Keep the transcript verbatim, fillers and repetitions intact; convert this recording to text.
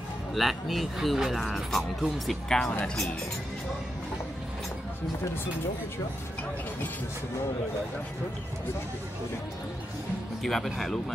และนี่คือเวลาสองทุ่มสิบเก้านาที C'est une bouteille de Sauvignon que tu as? เมื่อกี้แวะไปถ่ายรูปมา